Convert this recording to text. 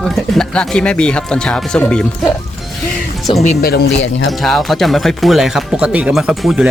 หน้าที่แม่บีครับตอนเช้าไปส่งบีม ส่งบีมไปโรงเรียนครับ ตอนเช้าเขาจะไม่ค่อยพูดอะไรครับ ปกติก็ไม่ค่อยพูดอยู่แล้ว